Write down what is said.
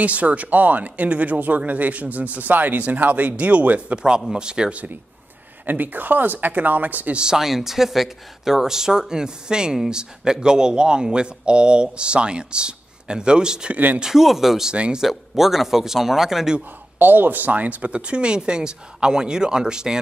Research on individuals, organizations, and societies and how they deal with the problem of scarcity. And because economics is scientific, there are certain things that go along with all science. And two of those things that we're going to focus on, we're not going to do all of science, but the two main things I want you to understand.